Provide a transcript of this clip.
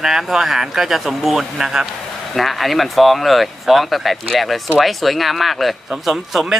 น้ำท่ออาหารก็จะสมบูรณ์นะครับ นะอันนี้มันฟ้องเลย ฟ้องตั้งแต่ทีแรกเลยสวยสวยงามมากเลย สมเป็น